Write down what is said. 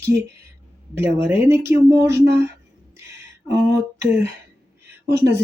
Для вареників можна. От, можна.